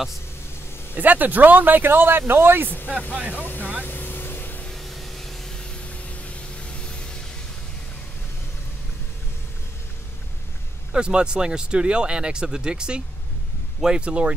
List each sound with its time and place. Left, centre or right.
0.9 s speech: right
3.2 s speech: right
3.8 s vehicle: left
4.6 s vehicle: centre
5.6 s music: left
10.9 s speech: centre